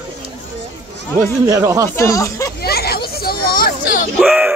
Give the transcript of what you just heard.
Wasn't that awesome? Yeah, that was so awesome.